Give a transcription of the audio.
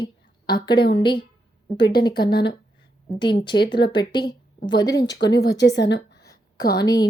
అక్కడే ఉండి బిడ్డని కన్నాను. దీని చేతిలో పెట్టి వదిలించుకొని వచ్చేశాను. కానీ.